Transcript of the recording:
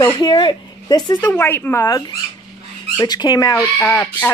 So here, this is the white mug, which came out